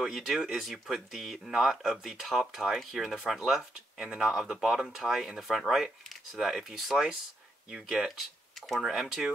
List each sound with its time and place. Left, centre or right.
0.0 s speech: centre
8.2 s speech: centre